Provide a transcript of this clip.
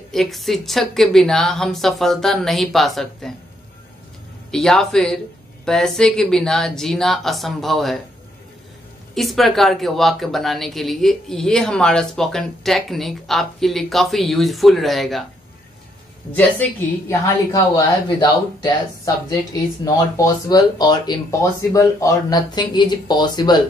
एक शिक्षक के बिना हम सफलता नहीं पा सकते, या फिर पैसे के बिना जीना असंभव है। इस प्रकार के वाक्य बनाने के लिए ये हमारा स्पोकन टेक्निक आपके लिए काफी यूजफुल रहेगा। जैसे कि यहाँ लिखा हुआ है without dash subject is not possible और इम्पॉसिबल और nothing is possible.